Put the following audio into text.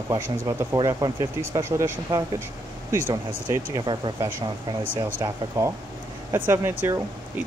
Questions about the Ford F-150 Special Edition package, please don't hesitate to give our professional and friendly sales staff a call at 780-8.